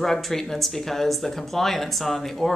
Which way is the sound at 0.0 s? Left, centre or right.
Centre.